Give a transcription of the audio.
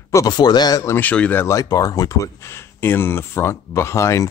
But before that, let me show you that light bar we put in the front behind.